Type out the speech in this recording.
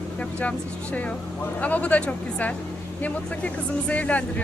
Yapacağımız hiçbir şey yok. Ama bu da çok güzel. Ne mutlu ki kızımızı evlendiriyoruz.